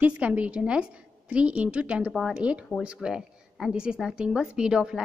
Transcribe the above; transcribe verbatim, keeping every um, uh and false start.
This can be written as three into ten to the power eight whole square, and this is nothing but speed of light.